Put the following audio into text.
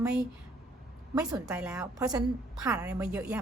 ไม่สนใจแล้ว เพราะฉันผ่านอะไรมาเยอะแยะ